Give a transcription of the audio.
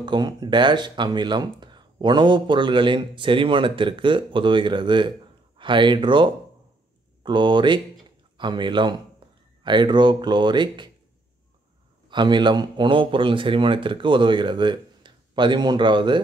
Dash அமிலம் உணவுப் பொருள்களின் செரிமானத்திற்கு உதவுகிறது. ஹைட்ரோகுளோரிக் அமிலம். ஹைட்ரோகுளோரிக் அமிலம் உணவுப் பொருளின் செரிமானத்திற்கு உதவுகிறது. 13வது.